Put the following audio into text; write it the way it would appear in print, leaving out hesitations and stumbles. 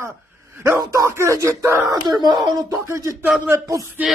Eu não tô acreditando, irmão! Eu não tô acreditando, não é possível!